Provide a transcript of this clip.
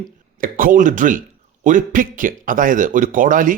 A cold drill, ഒരു പിക്ക്, അതായത് ഒരു കോടാലി.